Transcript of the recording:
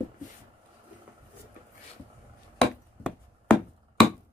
(no speech)